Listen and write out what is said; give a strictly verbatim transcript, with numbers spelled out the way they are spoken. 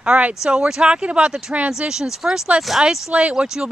All right, so we're talking about the transitions. First, let's isolate what you'll